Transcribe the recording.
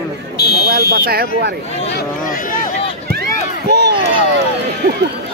Mobile बचा है बुआरी।